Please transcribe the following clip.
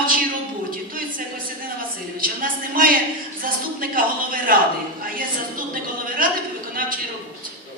Роботі, той це Костянтина Васильовича. У нас немає заступника голови ради, а є заступник голови ради по виконавчій роботі.